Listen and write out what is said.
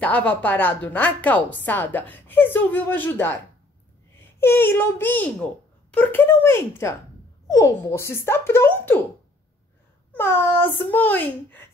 Estava parado na calçada, resolveu ajudar. Ei, lobinho, por que não entra? O almoço está pronto. Mas, mãe,